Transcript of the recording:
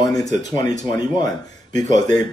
Into 2021 because they